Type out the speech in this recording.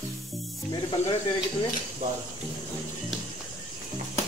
मेरे 15, तेरे कितने? 12।